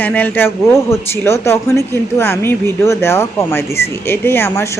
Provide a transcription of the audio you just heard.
চ্যানেলটা গ্রো হচ্ছিল তখনই কিন্তু আমি ভিডিও দেওয়া কমাই দিছি। এটাই আমার।